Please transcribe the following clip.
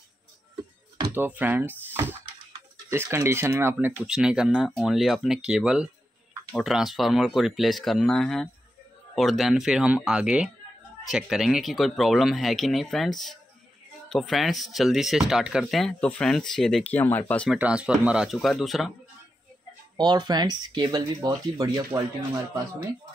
तो फ्रेंड्स, इस कंडीशन में आपने कुछ नहीं करना है, ओनली आपने केबल और ट्रांसफार्मर को रिप्लेस करना है और then फिर हम आगे चेक करेंगे कि कोई प्रॉब्लम है कि नहीं फ्रेंड्स। तो फ्रेंड्स जल्दी से स्टार्ट करते हैं। तो फ्रेंड्स ये देखिए हमारे पास में ट्रांसफार्मर आ चुका है दूसरा, और फ्रेंड्स केबल भी बहुत ही बढ़िया क्वालिटी में हमारे पास में।